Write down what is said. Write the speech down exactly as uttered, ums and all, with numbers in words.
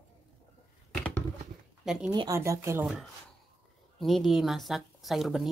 Dan ini ada kelor. Ini dimasak sayur bening.